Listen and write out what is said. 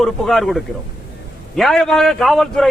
ஒரு புகார் கொடுக்கிறோம். நியாயமாக காவல்துறை.